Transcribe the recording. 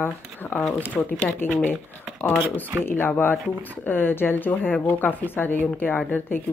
उस छोटी पैकिंग में। और उसके अलावा टूथ जेल जो है वो काफ़ी सारे उनके आर्डर थे।